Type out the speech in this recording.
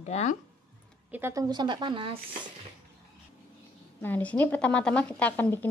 Kita tunggu sampai panas. Nah, di sini pertama-tama kita akan bikin